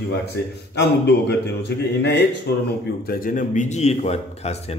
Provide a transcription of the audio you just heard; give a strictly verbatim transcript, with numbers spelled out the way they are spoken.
વાગશે. આ મુદ્દો અગત્યનો છે કે એના એ જ સ્વરોનો ઉપયોગ થાય છે. અને બીજી એક વાત ખાસ ધ્યાન.